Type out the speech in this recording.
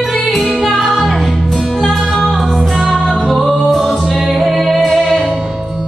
Moltiplicare la nostra voce.